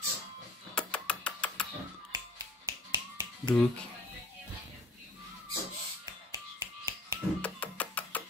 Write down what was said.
Duque.